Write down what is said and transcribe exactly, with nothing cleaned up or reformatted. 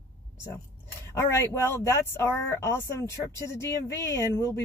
So, all right, well, that's our awesome trip to the D M V, and we'll be